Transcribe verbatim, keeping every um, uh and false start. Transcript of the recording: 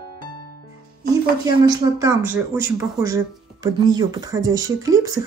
И вот я нашла там же очень похожие под нее подходящие клипсы.